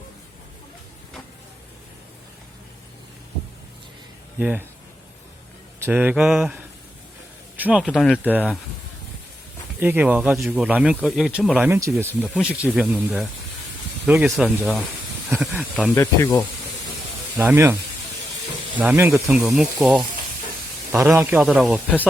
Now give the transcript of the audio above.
예, 제가 중학교 다닐 때 여기 와가지고 라면, 여기 전부 라면집이었습니다. 분식집이었는데 여기서 이제 담배 피고 라면 같은 거 먹고 다른 학교 아들하고 패스.